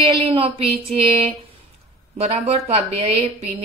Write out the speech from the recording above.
નો પી છે, બરાબર? તો આ બે પીની.